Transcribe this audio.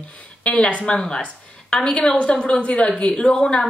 En las mangas. A mí que me gusta un fruncido aquí, luego una